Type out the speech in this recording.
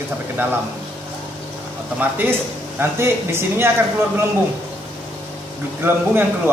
Sampai ke dalam. Otomatis nanti di sininya akan keluar gelembung. Gelembung yang keluar.